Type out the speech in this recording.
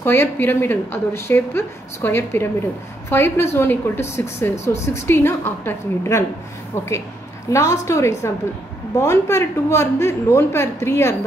Square pyramidal, அதோட shape square pyramidal. 5 plus 1 equal to 6. So 16 octahedral. Okay, last ஒரு example. Bond பேர் 2வாக இருந்து lone pair 3ஆக இருந்தால்.